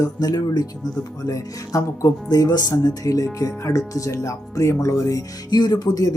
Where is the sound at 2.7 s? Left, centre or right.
Left.